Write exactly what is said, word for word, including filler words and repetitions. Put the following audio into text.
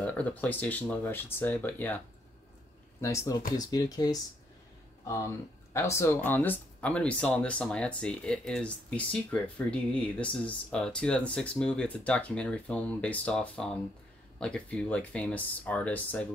Or the PlayStation logo, I should say. But yeah, nice little P S Vita case. Um, I also, on this, I'm gonna be selling this on my Etsy. It is The Secret for D V D. This is a two thousand six movie. It's a documentary film based off um, like a few like famous artists, I believe.